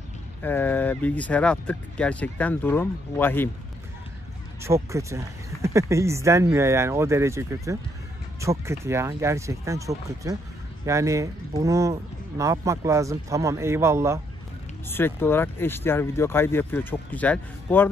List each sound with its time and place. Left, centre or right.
0.4 s speech: centre
4.6 s speech: centre
14.9 s speech: centre